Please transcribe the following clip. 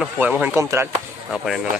Nos podemos encontrar. Vamos a ponernos.